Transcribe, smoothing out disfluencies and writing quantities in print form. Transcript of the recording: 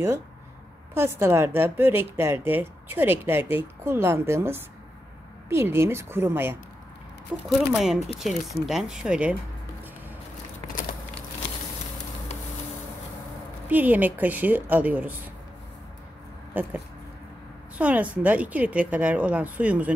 Pastalarda, böreklerde, çöreklerde kullandığımız bildiğimiz kuru maya. Bu kuru mayanın içerisinden şöyle bir yemek kaşığı alıyoruz. Bakın. Sonrasında 2 litre kadar olan suyumuzun